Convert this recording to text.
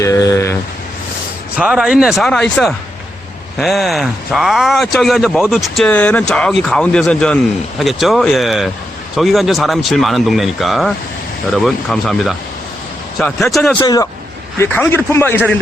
예. 살아있네, 살아있어. 예. 저기가 이제 머드 축제는 저기 가운데서 이제 하겠죠? 예. 저기가 이제 사람이 제일 많은 동네니까. 여러분, 감사합니다. 자, 대천역사에서 강주리 품바 인사드립니다.